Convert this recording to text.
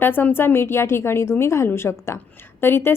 चमचा मीठ या ठिकाणी तुम्ही घालू शकता. तर इथे.